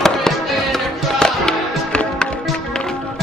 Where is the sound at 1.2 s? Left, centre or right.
Left.